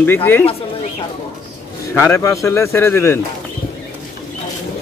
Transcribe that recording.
বিক্রি 5.5 হলে ছেড়ে দিবেন।